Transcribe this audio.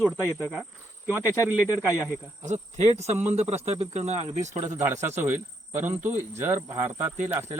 जोडता येतं का किंवा त्याच्या रिलेटेड काही आहे का? असं थेट संबंध प्रस्थापित करणं अगदीच थोडंसं धाडसाचं होईल, परंतु जर भारतातील असलेल्या